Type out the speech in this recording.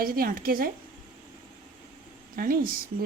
যদি আটকে যায়, জানিস?